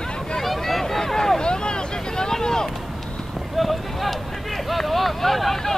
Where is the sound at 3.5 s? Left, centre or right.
Centre.